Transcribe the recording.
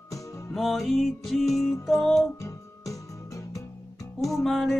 もう一度生まれ。